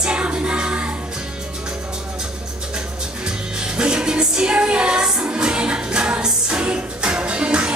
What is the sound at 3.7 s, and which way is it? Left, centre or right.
Music, centre.